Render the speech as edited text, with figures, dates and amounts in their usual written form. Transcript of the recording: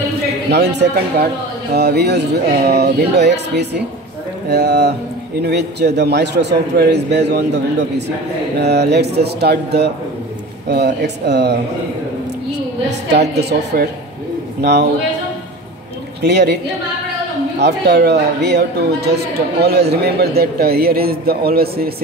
Now in second part, we use Windows X PC, in which the Maestro software is based on the Windows PC. Let's just start the software. Now clear it. After we have to just always remember that here is the always.